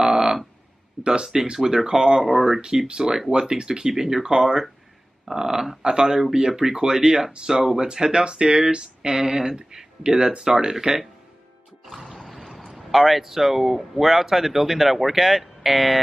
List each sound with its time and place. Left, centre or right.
0.0 s a sound: centre
1.0 s speech: centre
11.8 s speech: centre